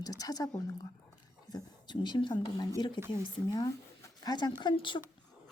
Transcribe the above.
먼저 찾아보는 거. 그래서 중심선도만 이렇게 되어 있으면 가장 큰 축.